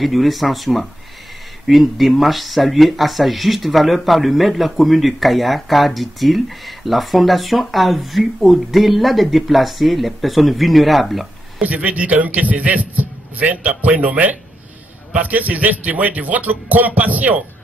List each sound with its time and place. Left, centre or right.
0.0 s speech: centre
11.6 s a man's voice: right